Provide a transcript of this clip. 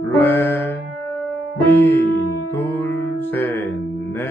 레, 미, 둘, 셋, 넷.